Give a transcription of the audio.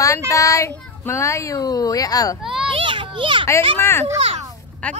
Pantai Melayu ya Al. Iya. Ayo Ima.